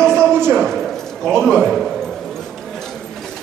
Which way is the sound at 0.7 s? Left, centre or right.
Centre.